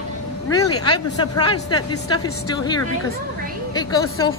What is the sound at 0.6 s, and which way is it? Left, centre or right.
Speech, centre.